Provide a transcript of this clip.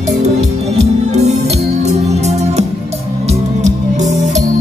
(no speech)